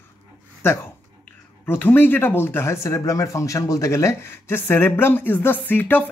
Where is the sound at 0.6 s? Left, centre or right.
Left.